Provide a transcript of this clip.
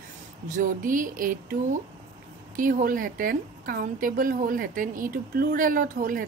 যদি এইটো কি হ'লহেঁতেন, কাউণ্টেবল হ'লহেঁতেন, ইটো প্লুৰেলত হ'লহেঁতেন।